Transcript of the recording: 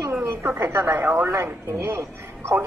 또 되잖아요. 온라인 미팅이. 거기.